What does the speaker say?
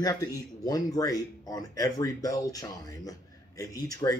You have to eat one grape on every bell chime, and each grape